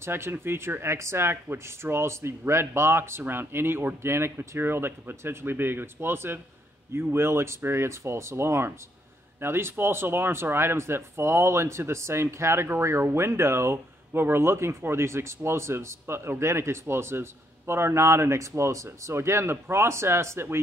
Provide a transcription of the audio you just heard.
Detection feature XACT, which draws the red box around any organic material that could potentially be explosive, you will experience false alarms. Now, these false alarms are items that fall into the same category or window where we're looking for these explosives, but organic explosives, but are not an explosive. So again, the process that we